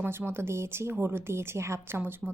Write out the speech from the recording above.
চামচ মতো দিয়েছি, হলুদ দিয়েছি হাফ চামচ মতো।